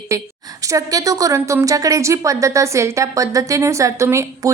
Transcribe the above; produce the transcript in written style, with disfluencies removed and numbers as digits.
शक्यतो करून तुमच्याकडे जी पद्धत असेल त्या पद्धतीनुसार तुम्ही.